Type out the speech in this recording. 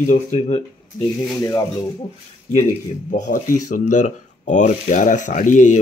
दोस्तों इसमें देखने को मिलेगा आप लोगों को। ये देखिए बहुत ही सुंदर और प्यारा साड़ी है ये।